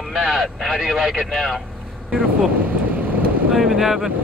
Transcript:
Matt, how do you like it now? Beautiful. I'm in heaven.